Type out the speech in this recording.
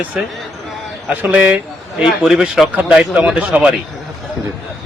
আসলে এই পরিবেশ রক্ষার দায়িত্ব আমাদের সবারই।